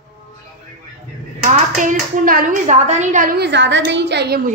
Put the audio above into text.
Half table spoon डालूंगी, ज़्यादा नहीं डालूंगी, ज़्यादा नहीं चाहिए मुझे।